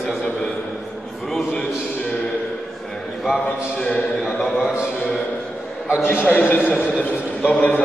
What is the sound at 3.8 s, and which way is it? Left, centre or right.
Speech, left.